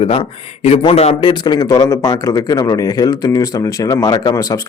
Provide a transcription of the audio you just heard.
தான். இது போன்ற அப்டேட்ஸ்களை நீங்கள் தொடர்ந்து பார்க்குறதுக்கு நம்மளுடைய ஹெல்த் நியூஸ் தமிழ் சேனலை மறக்காமல் சப்ஸ்கிரைப்.